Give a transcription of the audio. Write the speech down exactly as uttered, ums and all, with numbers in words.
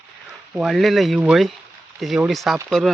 वाढलेलं ही वय त्याची एवढी साफ करून.